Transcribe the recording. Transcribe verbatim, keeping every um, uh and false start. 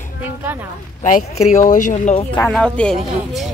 Tem um canal. Vai, criou hoje um novo canal dele, gente.